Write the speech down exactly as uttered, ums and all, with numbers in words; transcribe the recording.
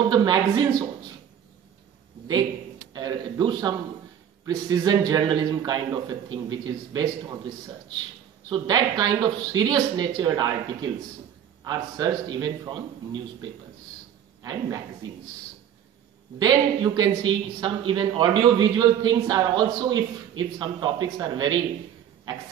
Of the magazines also. They uh, do some precision journalism kind of a thing which is based on research. So that kind of serious natured articles are searched even from newspapers and magazines. Then you can see some even audio visual things are also, if, if some topics are very